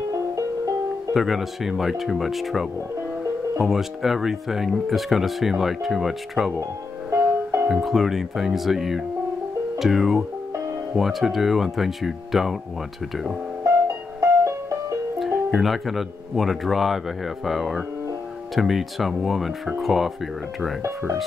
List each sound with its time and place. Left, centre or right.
1.1 s speech: centre
7.1 s music: right
7.7 s speech: centre
14.2 s music: right
15.1 s speech: centre